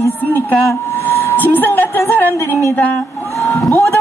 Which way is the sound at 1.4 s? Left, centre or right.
Left.